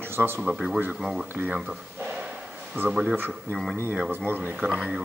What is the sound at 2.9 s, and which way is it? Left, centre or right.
Speech, centre.